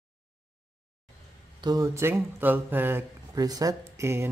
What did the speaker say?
To change talkback preset in